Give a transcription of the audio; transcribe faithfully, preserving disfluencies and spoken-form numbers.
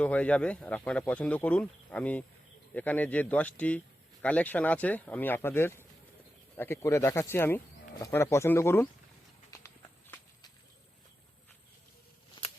হয়ে যাবে। আর আপনারা পছন্দ করুন। আমি এখানে যে দশটি কালেকশান আছে আমি আপনাদের এক এক করে দেখাচ্ছি আমি, আর আপনারা পছন্দ করুন।